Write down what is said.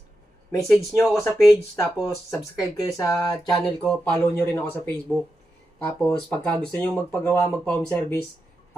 Message nyo ako sa page, tapos subscribe kayo sa channel ko, follow nyo rin ako sa Facebook. Tapos pagka gusto nyo magpagawa, magpa-home service,